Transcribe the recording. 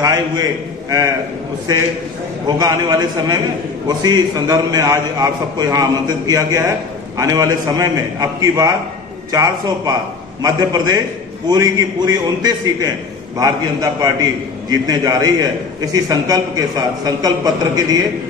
आए हुए उससे होगा आने वाले समय में। उसी संदर्भ में आज आप सबको यहाँ आमंत्रित किया गया है। आने वाले समय में अब की बार 400 पार मध्य प्रदेश पूरी की पूरी 29 सीटें भारतीय जनता पार्टी जीतने जा रही है। इसी संकल्प के साथ संकल्प पत्र के लिए।